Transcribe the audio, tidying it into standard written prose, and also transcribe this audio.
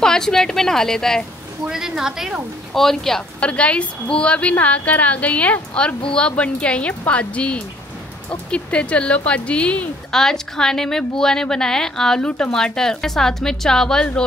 5 minute में नहा लेता है। पूरे दिन नहाता ही रहूं। और क्या। और गाइस बुआ भी नहा कर आ गई है और बुआ बन के आई है पाजी। ओ कितने चलो पाजी। आज खाने में बुआ ने बनाया है आलू टमाटर, साथ में चावल।